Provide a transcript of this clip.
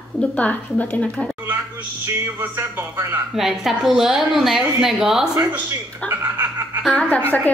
Do parque, bater na cara. Agostinho, você é bom, vai lá. Vai, tá pulando, né, os negócios. Vai, Agostinho. Ah, tá, só que